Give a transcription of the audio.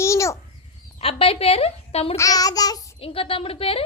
అబ్బాయి పేరు, తమ్ముడు పేరు, ఇంకో తమ్ముడు పేరు?